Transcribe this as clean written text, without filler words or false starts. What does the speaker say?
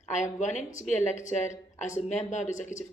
I am running to be elected as a member of the Executive.